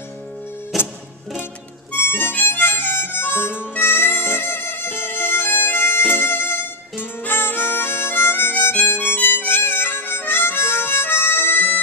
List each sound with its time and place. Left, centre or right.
0.7 s music: centre
2.0 s harmonica: left